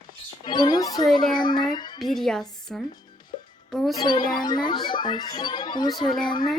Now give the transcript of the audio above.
Bunu söyleyenler bir yazsın. Bunu söyleyenler.